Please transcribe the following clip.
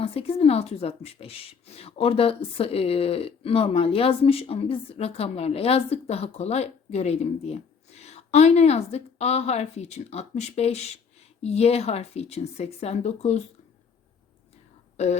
8.665. Orada normal yazmış ama biz rakamlarla yazdık daha kolay görelim diye. Ayna yazdık. A harfi için 65, Y harfi için 89,